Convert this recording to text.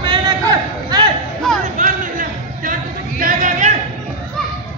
میں نہ باہر نکلیا، جٹ تے ٹیگ آ گیا۔